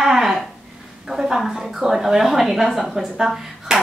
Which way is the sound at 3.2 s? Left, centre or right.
Centre.